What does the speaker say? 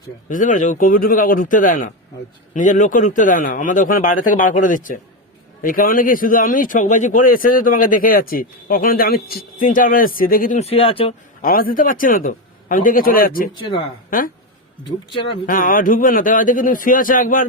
বুঝতে পেরেছো? কোভিড রুমে কাউকে ঢুকতে দেয় না, নিজের লোককে ঢুকতে দেয় না, আমাদের ওখানে বাইরে থেকে বার করে দিচ্ছে। এই কারণে কি শুধু আমি ছকবাজি করে এসে যে তোমাকে দেখে যাচ্ছি। কখনো তো আমি 3-4 বার এসেছি, দেখি তুমি শুয়ে আছো, আওয়াজ দিতে পারছি না তো, আমি দেখে চলে যাচ্ছি। ঢুকছে না। হ্যাঁ। ঢুকছে না। হ্যাঁ, আবার ঢুকবে না তো, দেখি তুমি শুয়ে আছো একবার।